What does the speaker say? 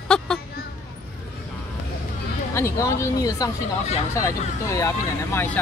啊，你刚刚就是逆着上去，然后仰下来就不对啊，被奶奶骂一下。